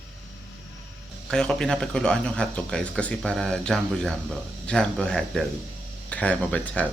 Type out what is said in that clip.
Kaya ko pinapakuluan yung hotdog, guys, kasi para jumbo jumbo. Jumbo hotdog. Kaya mo ba ito?